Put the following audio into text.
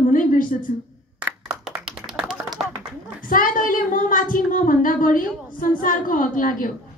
हुनै बिर्सेछु। सायद अहिले म माथि म भन्दा बढी संसारको हक लाग्यो।